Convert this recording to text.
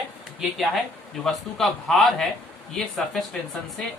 ये क्या है, जो वस्तु का भार है ये सरफेस टेंशन से।